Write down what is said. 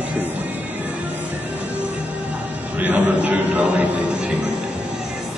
2. 302 Dolly 18.